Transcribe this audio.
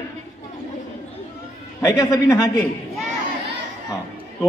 है क्या सभी नहा के? हाँ। तो।